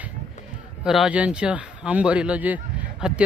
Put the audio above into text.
राजांच्या अंबारीला जे हत्यार.